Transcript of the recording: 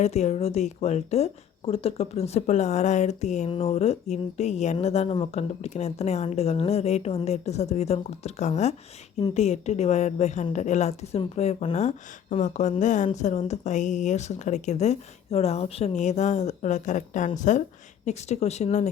70 equal to கொடுத்துருக்க principal 6800 into என்னு தான் நம்ம கண்டுபிடிக்கணும், எத்தனை ஆண்டுகள்னு. ரேட் வந்து 8% கொடுத்துருக்காங்க. Into 8 divided by 100. எல்லாத்தையும் சிம்ப்ளிஃபை பண்ணால் நமக்கு வந்து ஆன்சர் வந்து 5 இயர்ஸ் கிடைக்கிது. இதோட ஆப்ஷன் ஏ தான் இதோட correct answer. Next கொஷினில்.